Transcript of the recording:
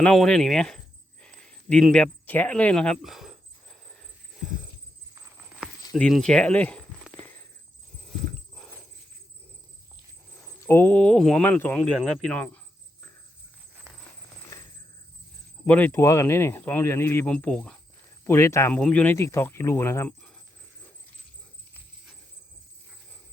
เน่าได้นี่ไหม ดินแบบแฉะเลยนะครับ ดินแฉะเลย โอ้หัวมัน2 เดือนครับพี่น้อง บ่ได้ตัวกันนี่2 เดือนนี่รีผมปลูก ผู้ใดตามผมอยู่ใน TikTok ที่รู้นะครับ